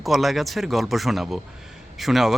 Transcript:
কলা গাছের গল্প শোনাবো। শুনে অবাক।